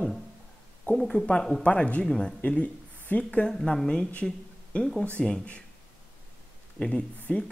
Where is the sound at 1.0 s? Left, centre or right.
Centre.